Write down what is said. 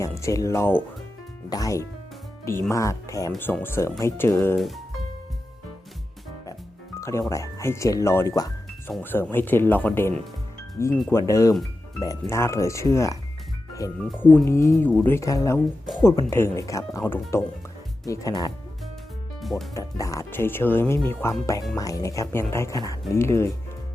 อย่างเจนลอ ได้ ดีมากแถมส่งเสริมให้เจอ แบบเขาเรียกว่าอะไรให้เจนลอดีกว่า ส่งเสริมให้เจนลอเด่น ยิ่งกว่าเดิมแบบน่าเหลือเชื่อ เห็นคู่นี้อยู่ด้วยกันแล้วโคตรบันเทิงเลยครับ เอาตรงๆ นี่ขนาด บทดาดๆเฉยๆ ไม่มีความแปลกใหม่นะครับ ยังได้ขนาดนี้เลย